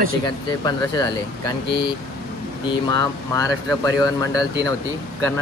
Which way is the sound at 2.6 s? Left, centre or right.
Centre.